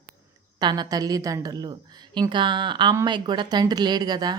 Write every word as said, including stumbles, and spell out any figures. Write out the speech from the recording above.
తన తల్లిదండ్రులు. ఇంకా ఆ అమ్మాయికి కూడా తండ్రి లేడు కదా.